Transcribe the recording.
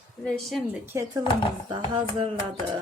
Ve şimdi kettle'ımızı da hazırladım.